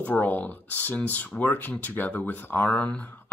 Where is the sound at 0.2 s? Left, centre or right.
Left.